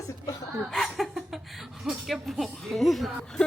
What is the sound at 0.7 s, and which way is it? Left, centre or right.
Speech, centre.